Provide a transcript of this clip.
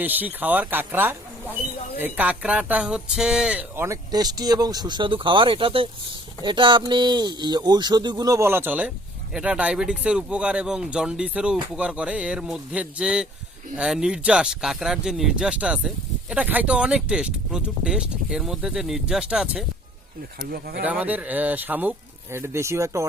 দেশি খাওয়ার কাঁকড়া। এই কাঁকড়াটা হচ্ছে অনেক টেস্টি এবং সুস্বাদু খাবার। এটা আপনি ঔষধি গুণও বলা চলে। এটা ডায়াবেটিক্সের উপকার এবং জন্ডিসেরও উপকার করে। এর মধ্যে যে নির্যাস, কাঁকড়ার যে নির্যাসটা আছে, এটা খাইতে অনেক টেস্ট, প্রচুর টেস্ট। এর মধ্যে যে নির্যাসটা আছে, এটা আমাদের শামুক, এটা দেশীয় একটা।